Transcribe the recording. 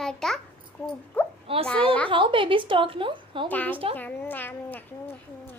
Awesome. How babies talk, no? How babies talk?